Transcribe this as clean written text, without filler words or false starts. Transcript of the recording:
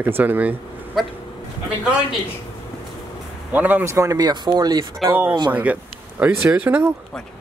Concerning me. What? I've been growing these. One of them is going to be a 4-leaf clover. Oh my god. Are you serious right now? What?